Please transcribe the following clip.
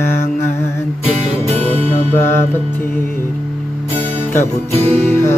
Totoo't nababatid kabutihan.